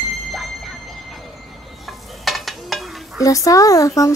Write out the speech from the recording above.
Los sábados vamos.